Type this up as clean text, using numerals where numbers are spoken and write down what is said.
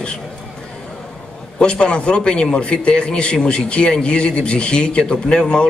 Ως πανανθρώπινη μορφή τέχνης, η μουσική αγγίζει την ψυχή και το πνεύμα.